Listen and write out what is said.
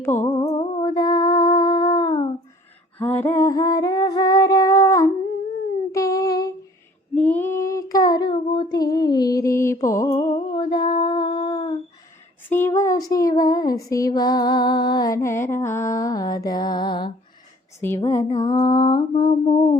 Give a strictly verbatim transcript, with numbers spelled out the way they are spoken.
పోదా. హర హర హర అంటే నీ కరువు తీరిపోదా. శివ శివ శివ అనరాదా శివనామము.